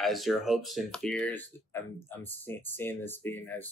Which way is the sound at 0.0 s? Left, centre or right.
Centre.